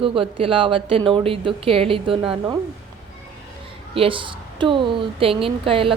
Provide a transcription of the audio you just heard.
ಗೊತ್ತಿಲ್ಲ, ಅವತ್ತೇ ನೋಡಿದ್ದು ಕೇಳಿದ್ದು ನಾನು. ಎಷ್ಟು ತೆಂಗಿನಕಾಯಿ ಎಲ್ಲ.